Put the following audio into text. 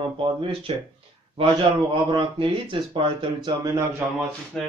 Պատվերից չէ։ Վաճառվող ապրանքներից այս պահի դրությամբ մենակ ժամացույցներն։